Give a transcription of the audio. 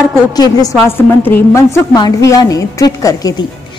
को केंद्रीय स्वास्थ्य मंत्री मनसुख मांडविया ने ट्वीट करके दी।